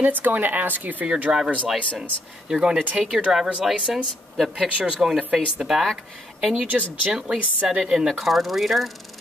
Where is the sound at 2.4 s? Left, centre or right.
Centre.